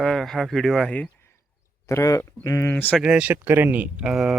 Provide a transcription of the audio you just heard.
हा व्हिडिओ आहे. तर सगळ्या शेतकऱ्यांनी.